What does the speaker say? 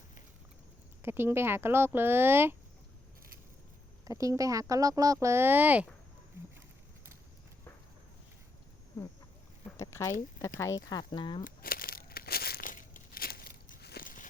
กระทิงไปหากระรอกเลย กระทิงไปหากระรอกลอกเลย ตะไคร้ตะไคร้ขาดน้ำ